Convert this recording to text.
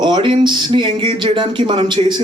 ఆడియన్స్ని ఎంగేజ్ చేయడానికి మనం చేసే.